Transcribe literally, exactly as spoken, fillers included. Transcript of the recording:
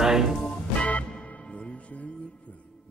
Nine.